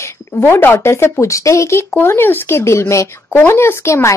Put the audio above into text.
वो डॉटर से पूछते हैं कि कौन है उसके दिल में, कौन है उसके माइंड।